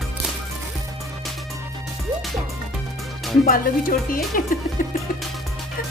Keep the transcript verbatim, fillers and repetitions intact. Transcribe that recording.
ये क्या है? बालों भी छोटी है क्या?